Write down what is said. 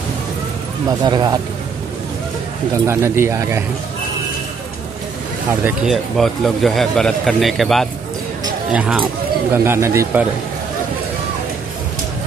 बदरघाट गंगा नदी आ गए हैं और देखिए बहुत लोग जो है व्रत करने के बाद यहाँ गंगा नदी पर।